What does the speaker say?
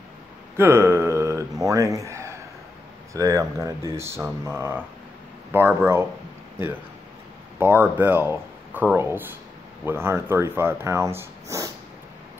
Good morning. Today I'm going to do some barbell curls with 135 pounds.